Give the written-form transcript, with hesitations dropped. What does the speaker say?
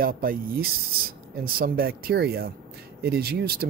Out by yeasts and some bacteria, it is used to